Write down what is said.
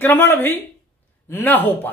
संक्रमण भी न हो पाए।